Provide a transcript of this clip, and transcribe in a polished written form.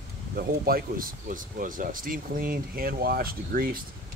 The whole bike was steam cleaned, hand washed, degreased.